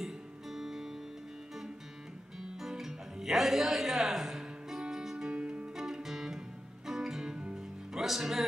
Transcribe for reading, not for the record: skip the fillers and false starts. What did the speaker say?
Ja, ja, ja. Du er simpelthen.